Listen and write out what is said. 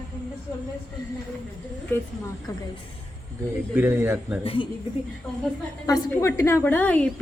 Guys, మా అక్క guys. Egg biryani తినేస్తున్నారు. పసుపు కొట్టినా కూడా ఈ.